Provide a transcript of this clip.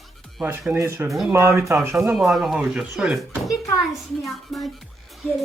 Başka neyi söylemiyorum? Mavi tavşanla mavi havuca. Söyle. İki tanesini yapmak.